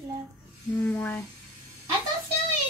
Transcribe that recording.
Là. Ouais. Attention.